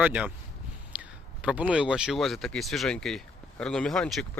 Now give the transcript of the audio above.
Доброго дня. Пропоную вашій увазі такий свіженький Renault Міганчик.